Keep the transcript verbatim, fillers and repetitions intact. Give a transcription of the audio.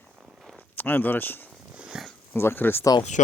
А, до речі, за кристал вчора.